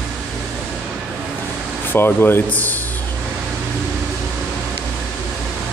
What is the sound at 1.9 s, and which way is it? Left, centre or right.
Speech, left.